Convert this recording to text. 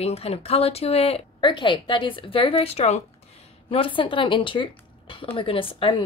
Kind of color to it. Okay, that is very, very strong. Not a scent that I'm into. Oh my goodness, I'm